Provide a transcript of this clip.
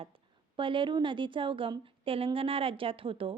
पलेरू नदीचा उगम तेलंगणा राज्यात होतो.